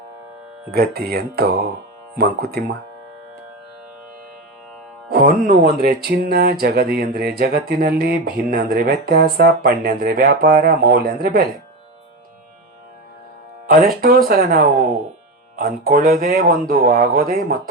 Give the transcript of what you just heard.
ಗತಿ ಎಂತೋ ಮಂಕುತಿಮ್ಮ. ಹೊನ್ನು ಅಂದರೆ ಚಿನ್ನ, ಜಗದಿ ಅಂದರೆ ಜಗತ್ತಿನಲ್ಲಿ, ಭಿನ್ನ ಅಂದರೆ ವ್ಯತ್ಯಾಸ, ಪಣ್ಯ ಅಂದರೆ ವ್ಯಾಪಾರ, ಮೌಲ್ಯ ಅಂದರೆ ಬೆಲೆ. ಅದೆಷ್ಟೋ ಸಲ ನಾವು ಅಂದ್ಕೊಳ್ಳೋದೇ ಒಂದು, ಆಗೋದೇ ಮತ್ತೊಂದು.